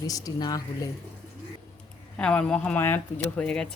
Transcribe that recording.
বৃষ্টি না হলে। হ্যাঁ, আমার মহামায়ার পুজো হয়ে গেছে।